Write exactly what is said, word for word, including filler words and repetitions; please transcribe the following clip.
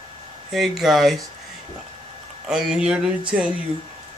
Hey guys, I'm here to tell you.